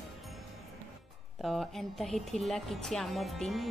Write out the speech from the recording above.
ତ ଏନ୍ତା ହିଁ ଥିଲା କିଛି ଆମର୍ ଦିନ।